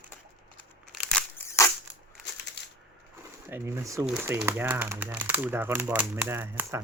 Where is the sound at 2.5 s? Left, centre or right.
Left.